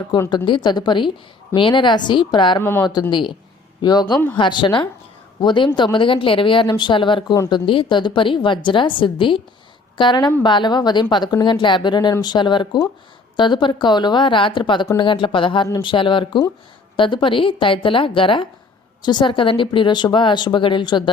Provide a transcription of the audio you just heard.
వరకు ఉంటుంది. తదుపరి మీనరాశి ప్రారంభమవుతుంది. యోగం హర్షణ ఉదయం 9:26 వరకు ఉంటుంది. తదుపరి వజ్ర సిద్ధి కరణం బాలవ ఉదయం 11:52 వరకు. తదుపరి కౌలవ రాత్రి 11:16 వరకు. తదుపరి తైతల గర. చూసారు కదండి. ఇప్పుడు ఈరోజు శుభ అశుభ గడియలు చూద్దాం.